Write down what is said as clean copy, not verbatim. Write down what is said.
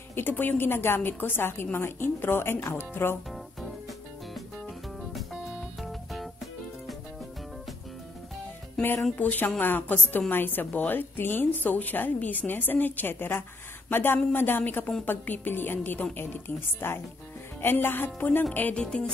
Ito po yung ginagamit ko sa aking mga intro and outro. Meron po siyang customizable, clean, social, business, and etc. Madaming madami ka pong pagpipilian ditong editing style. And lahat po ng editing